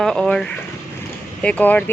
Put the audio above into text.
और एक और।